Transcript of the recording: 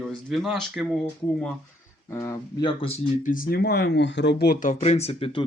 Ось двінашки мого кума. Якось її підзнімаємо. Робота, в принципі, тут.